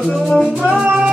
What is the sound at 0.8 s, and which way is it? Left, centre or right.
Music, centre.